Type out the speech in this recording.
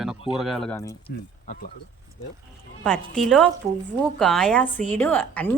కూరగాయలు కానీ అట్లా. పత్తిలో పువ్వు, కాయ, సీడు అన్ని.